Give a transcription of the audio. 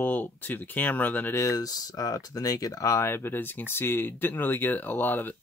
To the camera than it is to the naked eye, but as you can see, didn't really get a lot of it.